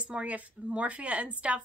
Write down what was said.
dysmorphia and stuff.